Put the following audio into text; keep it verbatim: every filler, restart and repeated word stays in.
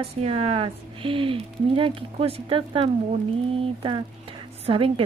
Gracias. Mira qué cositas tan bonitas. Saben que